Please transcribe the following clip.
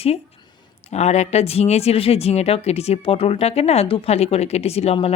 আর একটা ঝিঙে ছিল, সেই ঝিঙেটাও কেটেছি। পটলটাকে না দুফালি করে কেটেছি লম্বা।